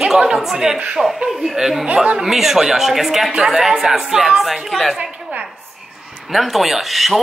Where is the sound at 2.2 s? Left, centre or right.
Centre.